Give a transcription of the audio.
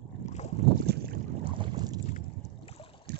(no speech)